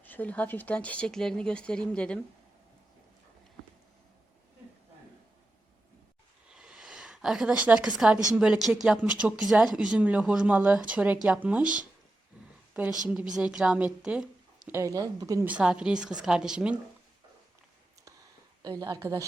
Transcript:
Şöyle hafiften çiçeklerini göstereyim dedim. Arkadaşlar, kız kardeşim böyle kek yapmış, çok güzel. Üzümlü, hurmalı çörek yapmış. Böyle şimdi bize ikram etti. Öyle. Bugün misafiriyiz kız kardeşimin. Öyle arkadaşlar.